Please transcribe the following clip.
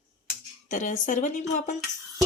तर सर्व निंबू आपण.